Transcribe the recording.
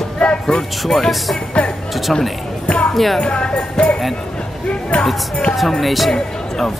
Her choice to terminate. Yeah. And it's termination of